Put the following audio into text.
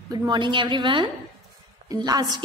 Good morning everyone. In last